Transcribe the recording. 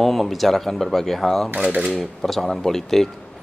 Membicarakan berbagai hal, mulai dari persoalan politik,